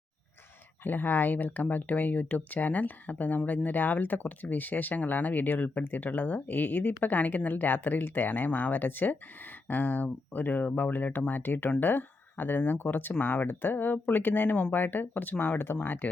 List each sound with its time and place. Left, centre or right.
0.9 s speech: left